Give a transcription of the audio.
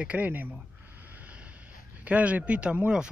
Krenemo. Kaže, pita Mujo.